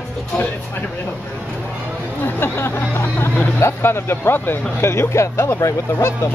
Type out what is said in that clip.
It's my real birthday. That's kind of depressing, because you can't celebrate with the rest of